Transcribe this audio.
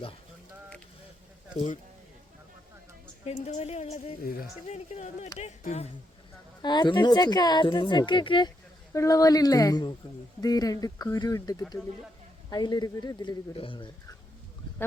എന്തുപോലെയുള്ളത് ഇത് എനിക്ക് തോന്നുന്നു മറ്റേ ആത്തച്ചക്കൊക്കെ ഉള്ള പോലെ ഇല്ലേ? ഇത് രണ്ട് കുരു ഉണ്ട് ഇതിന്റെ ഉള്ളില്. അതിലൊരു കുരു, ഇതിലൊരു കുരു.